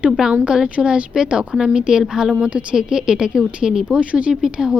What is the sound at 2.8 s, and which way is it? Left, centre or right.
Speech, centre.